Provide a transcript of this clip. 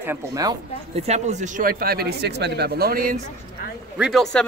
Temple Mount. The temple is destroyed 586 by the Babylonians, rebuilt 7.